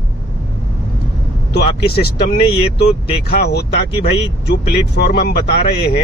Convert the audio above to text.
तो आपके सिस्टम ने ये तो देखा होता कि भाई जो प्लेटफॉर्म हम बता रहे हैं।